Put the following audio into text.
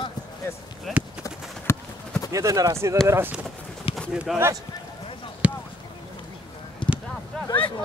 Jest. Nie daj na raz, nie daj na raz. Nie daj.